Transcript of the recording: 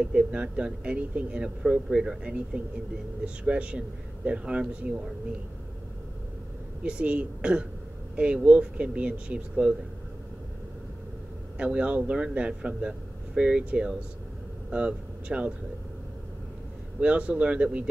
They've not done anything inappropriate or anything in indiscretion that harms you or me. You see, a wolf can be in sheep's clothing. And we all learned that from the fairy tales of childhood. We also learned that we